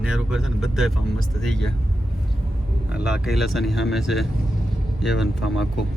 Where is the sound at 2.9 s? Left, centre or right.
Centre.